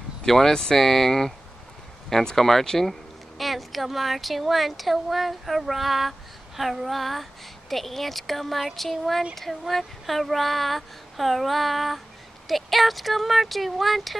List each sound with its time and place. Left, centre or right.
0.2 s speech: centre